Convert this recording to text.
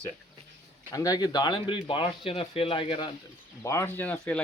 ಹಂಗಾಗಿ ದಾಳಿಂಬ್ರಿ ಭಾಳಷ್ಟು ಜನ ಫೇಲ್ ಆಗ್ಯಾರ ಅಂತ, ಭಾಳಷ್ಟು ಜನ ಫೇಲ್.